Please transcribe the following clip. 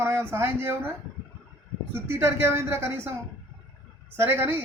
మనం ఏమైనా సహాయం చేయవురా? సుత్తీయటానికి ఏమైందిరా కనీసం? సరే కానీ.